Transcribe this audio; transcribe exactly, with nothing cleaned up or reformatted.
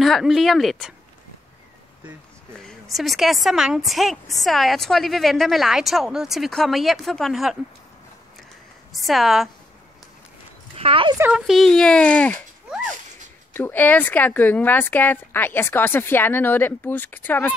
Bornholm lige om lidt. Det skal vi jo. Så vi skal have så mange ting, så jeg tror lige, vi venter med legetårnet, til vi kommer hjem fra Bornholm. Så hej Sofie! Du elsker at gynge, hva' skat? Ej, jeg skal også have fjernet noget af den busk, Thomas.